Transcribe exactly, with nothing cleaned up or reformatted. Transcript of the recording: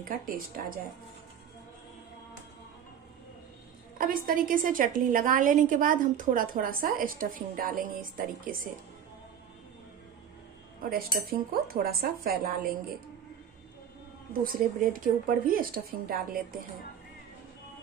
का टेस्ट आ जाए। अब इस तरीके से चटनी लगा लेने के बाद हम थोड़ा थोड़ा सा स्टफिंग डालेंगे इस तरीके से, और स्टफिंग को थोड़ा सा फैला लेंगे। दूसरे ब्रेड के ऊपर भी स्टफिंग डाल लेते हैं।